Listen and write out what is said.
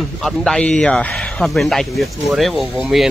អត់មានដៃជំរាបសួរទេព្រោះមាន។